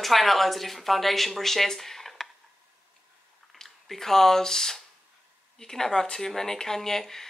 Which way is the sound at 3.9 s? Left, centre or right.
Centre.